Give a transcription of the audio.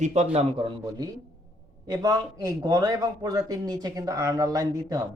দ্বিপদ নামকরণ বলি। এবং এই গণ এবং প্রজাতির নিচে কিন্তু আন্ডারলাইন দিতে হবে।